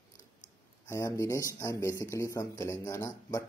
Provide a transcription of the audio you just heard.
I am Dinesh. I am basically from Telangana, but